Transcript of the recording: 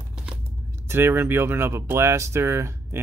Today we're going to be opening up a blaster.